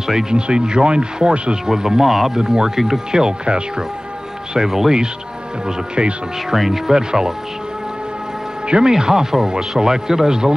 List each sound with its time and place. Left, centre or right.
0.0 s speech: centre
0.3 s speech: right
1.7 s speech: centre
2.3 s speech: right
3.4 s speech: right
4.6 s speech: centre
6.5 s speech: centre
7.0 s speech: right
8.6 s speech: right
8.9 s speech: centre